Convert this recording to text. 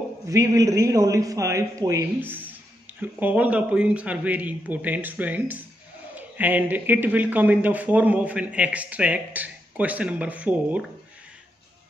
We will read only 5 poems, and all the poems are very important, students, and it will come in the form of an extract. Question number 4.